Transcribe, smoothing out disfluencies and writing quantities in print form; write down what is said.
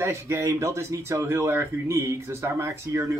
Game, dat is niet zo heel erg uniek. Dus daar maakt ze hier nu